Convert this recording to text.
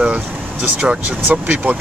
destruction. Some people